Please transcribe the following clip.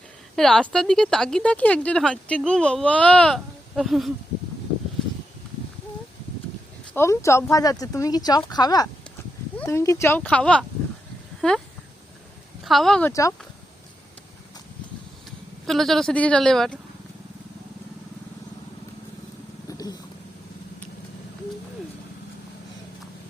রাস্তার দিকে তাকিয়ে তাকিয়ে একজন হাঁটছে গো বাবা। ওম চপ ভাজাচ্ছে, তুমি কি চপ খাবা? তুমি কি চপ খাবা? হ্যাঁ খাবা গো চপ? চলো চলো সেদিকে চলো এবার।